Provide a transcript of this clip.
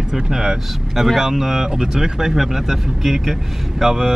Terug naar huis. En we gaan op de terugweg, we hebben net even gekeken, gaan we